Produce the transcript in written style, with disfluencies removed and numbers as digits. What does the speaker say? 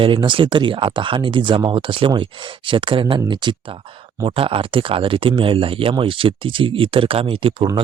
मिळाले नसले तरी आता हा निधी जमा होत असल्यामुळे शेतकऱ्यांना निश्चितता मोठा आर्थिक आधार इथे मिळालेला आहे. यामुळे शेतीची इतर कामे इथे पूर्ण.